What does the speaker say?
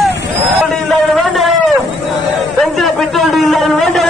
పెంచిన petrol diesel ధరలు వెంటనే.